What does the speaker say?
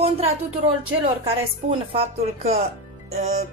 Contra tuturor celor care spun faptul că